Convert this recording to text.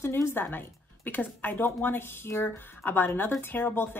The news that night because I don't want to hear about another terrible thing.